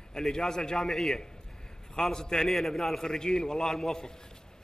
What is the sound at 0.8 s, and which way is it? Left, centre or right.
A man's voice, centre.